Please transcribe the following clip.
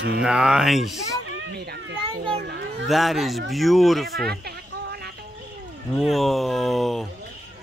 Nice. That is beautiful. Whoa.